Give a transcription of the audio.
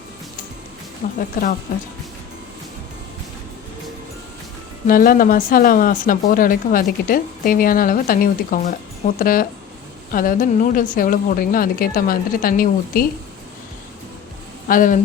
வதக்குறாப்பர். நல்லா அந்த மசாலா வாசனை போகிற வரைக்கும் வதக்கிட்டு தேவையான அளவு தண்ணி ஊற்றிக்கோங்க. ஊற்றுற அதாவது நூடுல்ஸ் எவ்வளோ போடுறீங்களோ அதுக்கேற்ற மாதிரி தண்ணி ஊற்றி அதை வந்து.